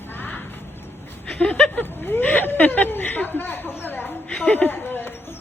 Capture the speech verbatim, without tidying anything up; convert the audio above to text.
ฟักแรกของแหลมต้นแรกเลย